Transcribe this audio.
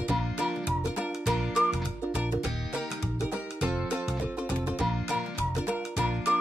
(no speech)